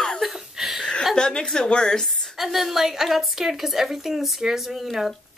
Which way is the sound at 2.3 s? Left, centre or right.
Centre.